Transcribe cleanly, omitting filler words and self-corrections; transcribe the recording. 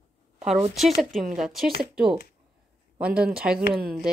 바로 칠색조입니다. 칠색조 완전 잘 그렸는데.